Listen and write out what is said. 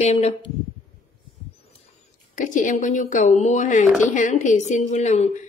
Em đâu. Các chị em có nhu cầu mua hàng chính hãng thì xin vui lòng.